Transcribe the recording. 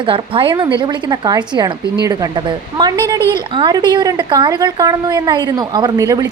ഭയന്ന് നിലവിളിക്കുന്ന കാഴ്ചയാണ് പിന്നീട് കണ്ടത്. മണ്ണിനടിയിൽ ആരുടെയോ രണ്ട് കാലുകൾ കാണുന്നു എന്നായിരുന്നു അവർ നിലവിളിച്ചത്.